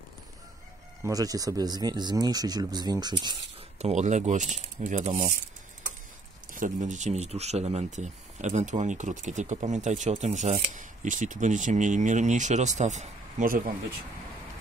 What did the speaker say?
Możecie sobie zmniejszyć lub zwiększyć tą odległość, wiadomo, wtedy będziecie mieć dłuższe elementy, ewentualnie krótkie. Tylko pamiętajcie o tym, że jeśli tu będziecie mieli mniejszy rozstaw, może Wam być